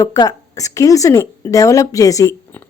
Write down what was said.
యొక్క స్కిల్స్ని డెవలప్ చేసి.